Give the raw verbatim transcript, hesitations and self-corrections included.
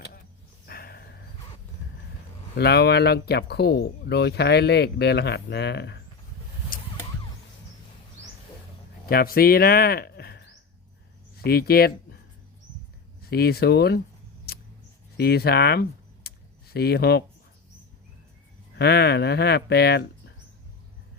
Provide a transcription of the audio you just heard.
เรามาลองจับคู่โดยใช้เลขเดินรหัสนะ จับสี่นะ สี่เจ็ด สี่ศูนย์ สี่สาม สี่หก ห้านะห้าแปด